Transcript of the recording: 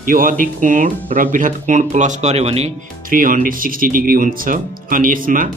यो अधिक कोण र बृहत कोण प्लस गर्यो भने 360 डिग्री हुन्छ। अनि यसमा।